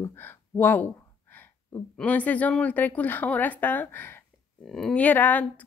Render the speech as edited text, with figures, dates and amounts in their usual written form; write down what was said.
Wow! În sezonul trecut, la ora asta, era